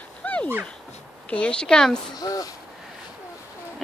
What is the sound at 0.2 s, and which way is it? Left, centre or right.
Dog, left.